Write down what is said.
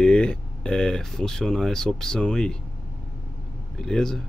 Funcionar essa opção aí, beleza?